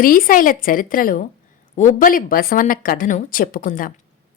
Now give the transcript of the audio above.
శ్రీశైల చరిత్రలో ఉబ్బలి బసవన్న కథను చెప్పుకుందాం.